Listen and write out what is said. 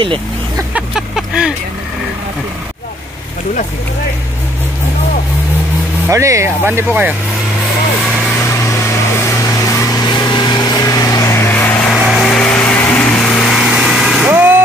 Eh. Madulas eh. Huli, abante po kayo.